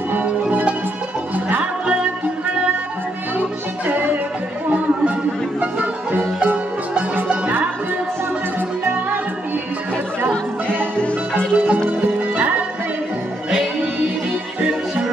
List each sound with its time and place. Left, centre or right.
0.1 s music: right
3.3 s music: right
6.1 s music: right
10.8 s music: left
11.5 s music: right
14.6 s music: right